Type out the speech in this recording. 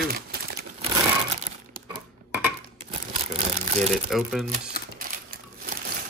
Let's go ahead and get it opened.